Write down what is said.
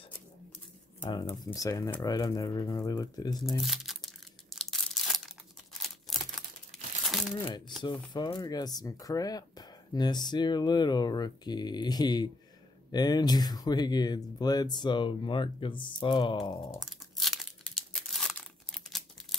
I don't know if I'm saying that right. I've never even really looked at his name. Alright, so far I got some crap. Nassir Little, rookie. Andrew Wiggins, Bledsoe, Marc Gasol.